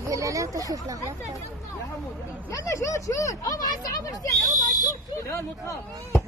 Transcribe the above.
يلا لا تشوف. يلا شوت شوت. عمر عمر حسين عمر شوت شوت. لا مو تخاف.